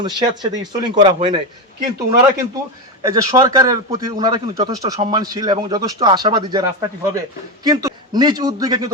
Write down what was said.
সেচ ইনস্টলিং করা হয় নাই, কিন্তু ওনারা কিন্তু এই যে সরকারের প্রতি ওনারা কিন্তু যথেষ্ট সম্মানশীল এবং যথেষ্ট আশাবাদী যে রাস্তাটি হবে, কিন্তু নিজ উদ্যোগে কিন্তু।